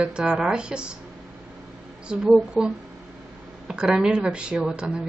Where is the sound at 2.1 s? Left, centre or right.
Centre.